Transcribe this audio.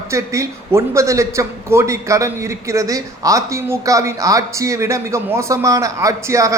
பட்ஜெட்டில் 9 லட்சம் கோடி கடன் இருக்கிறது. அதிமுகவின் ஆட்சியை விட மிக மோசமான ஆட்சியாக.